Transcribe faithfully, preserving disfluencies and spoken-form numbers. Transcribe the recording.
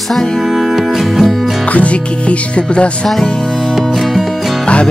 さい。くじ聞きしてください。安倍。